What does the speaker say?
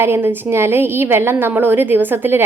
കാര്യം എന്താ വെച്ച് കഴിഞ്ഞാൽ ഈ വെള്ളം നമ്മൾ ഒരു ദിവസത്തിൽ